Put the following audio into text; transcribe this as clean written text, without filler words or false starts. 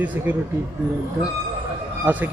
Security ಇದ್ದಾರಂತೆ. ಆ.